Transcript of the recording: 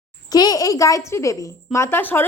কে এই গায়ত্রী দেবী? মাতা।